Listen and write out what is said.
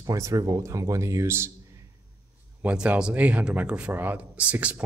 6.3 volt, I'm going to use 1800 microfarad, 6.